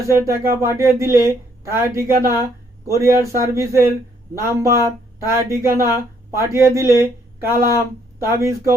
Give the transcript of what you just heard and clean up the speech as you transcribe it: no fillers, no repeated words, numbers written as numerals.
টাকা পাঠিয়ে দিলে ঠায় ঠিকানা, কোরিয়ার সার্ভিসের নাম্বার, ঠায় ঠিকানা পাঠিয়ে দিলে কালাম তাবিজ।